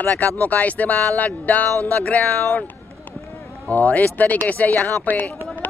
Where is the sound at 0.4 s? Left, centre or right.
Left.